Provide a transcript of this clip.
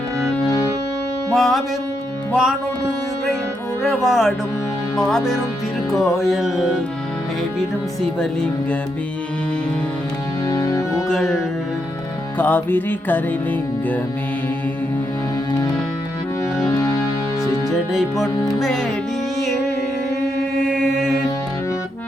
மாபெரும் வானொடு விரை புறவாடும் மாபெரும் திருக்கோயில் மேவிடும் சிவலிங்கமே, புகழ் காவிரி கரைலிங்கமே. செஞ்சடை பொன்மேனியே.